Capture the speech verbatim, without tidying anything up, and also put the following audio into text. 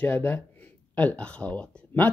الأخوات. ما.